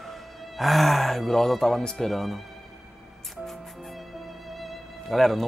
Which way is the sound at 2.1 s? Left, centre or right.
Centre.